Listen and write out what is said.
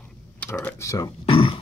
All right, so.